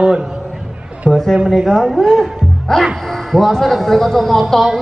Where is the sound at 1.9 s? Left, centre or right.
Centre.